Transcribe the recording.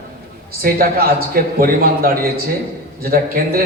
সেই টাকা আজকের পরিমাণ দাঁড়িয়েছে, যেটা কেন্দ্রের।